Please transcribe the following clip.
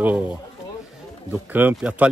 Do camp,